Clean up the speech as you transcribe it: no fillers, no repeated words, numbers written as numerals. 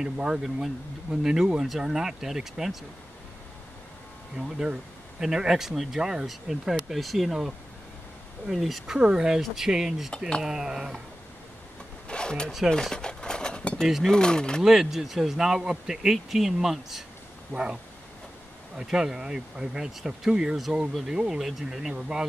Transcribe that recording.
A bargain when the new ones are not that expensive. You know, they're excellent jars. In fact, I see now, at least Kerr has changed. It says these new lids, it says now up to 18 months. Wow. I tell you, I've had stuff 2 years old with the old lids and it never bothered.